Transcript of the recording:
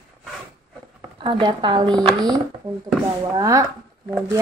Ada tali untuk bawa, kemudian.